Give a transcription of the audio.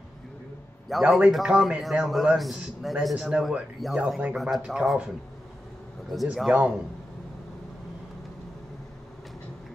Y'all leave a comment down below and let us know what y'all think about the coffin. Because it's gone.